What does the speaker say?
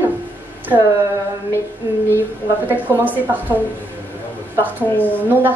Mais on va peut-être commencer par ton nom.